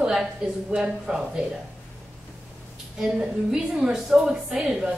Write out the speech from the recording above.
Collect is web crawl data. And the reason we're so excited about